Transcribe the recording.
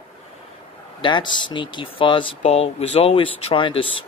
That sneaky fuzzball was always trying to